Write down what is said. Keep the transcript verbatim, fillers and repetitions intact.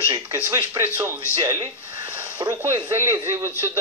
Жидкость. Вы шприцом взяли, рукой залезли вот сюда.